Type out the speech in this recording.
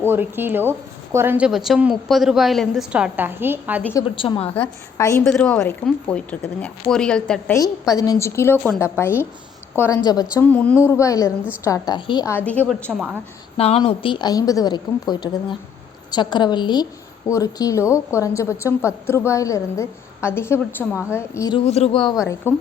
ஒரு கிலோ குறைஞ்சபட்சம் 30 ரூபாயிலேருந்து ஸ்டார்ட் ஆகி அதிகபட்சமாக 50 ரூபா வரைக்கும் போயிட்டுருக்குதுங்க. பொரியல் தட்டை 15 கிலோ கொண்ட பை குறைஞ்சபட்சம் 300 ரூபாயிலிருந்து ஸ்டார்ட் ஆகி அதிகபட்சமாக 450 வரைக்கும் போயிட்டுருக்குதுங்க. சக்கரவள்ளி ஒரு கிலோ குறைஞ்சபட்சம் 10 ரூபாயிலிருந்து அதிகபட்சமாக 20 ரூபா வரைக்கும்.